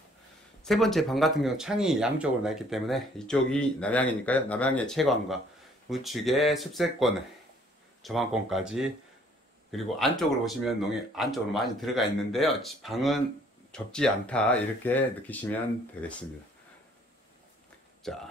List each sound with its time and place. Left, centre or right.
0.7 s speech: centre
18.0 s speech: centre